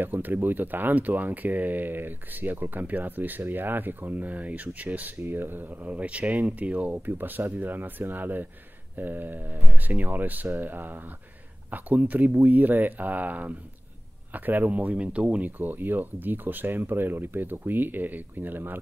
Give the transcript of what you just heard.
Ha contribuito tanto anche sia col campionato di Serie A che con i successi recenti o più passati della nazionale seniores a contribuire a creare un movimento unico. Io dico sempre, lo ripeto qui e qui nelle Marche.